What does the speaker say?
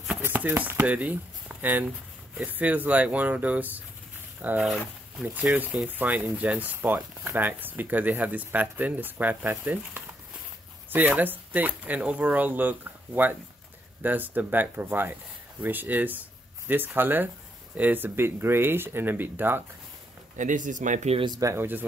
It's still sturdy, and it feels like one of those materials you can find in JanSport bags because they have this pattern, the square pattern. So yeah, let's take an overall look. What does the bag provide? Which is this color is a bit grayish and a bit dark, and this is my previous bag. I just